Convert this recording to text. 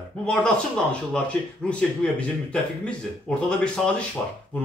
Bu barədə açıq danışırlar ki, Rusiya güya bizim müttəfiqimizdir. Ortada bir saziş var. Bunun.